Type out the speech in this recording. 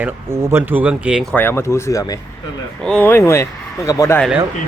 อู้เพิ่นถูกางเกงข่อยเอามาถูเสื้อไหม นั่นแหละ โอ้ยห่วยมันก็บ่ได้แล้ว